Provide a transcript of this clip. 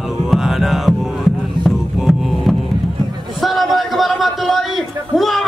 Ada untukmu. Assalamualaikum warahmatullahi wabarakatuh.